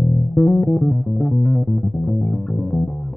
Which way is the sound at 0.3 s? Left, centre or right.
Left.